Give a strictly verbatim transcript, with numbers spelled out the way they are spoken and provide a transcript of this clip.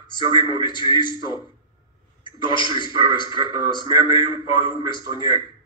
Selimović je isto došao iz prve smene i upao je umesto njega.